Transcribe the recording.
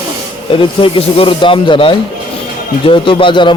এদিক থেকে কিছু গরুর দাম জানাই, যেহেতু বাজারে।